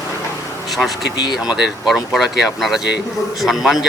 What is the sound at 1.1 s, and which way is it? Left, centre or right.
Speech, left.